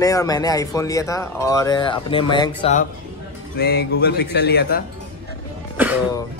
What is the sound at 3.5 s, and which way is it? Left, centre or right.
Speech, left.